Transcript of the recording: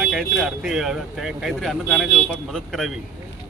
काहीतरी आर्थिक, काहीतरी अन्नदानाच्या रूपात मदत करावी.